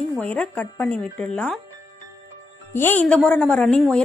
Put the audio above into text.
ஒயரை கட் பண்ணி விட்டுடலாம். ஏன் இந்த முறை நம்ம ரன்னிங் ஒயர்